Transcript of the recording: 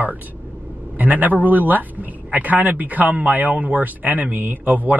And that never really left me. I kind of become my own worst enemy of what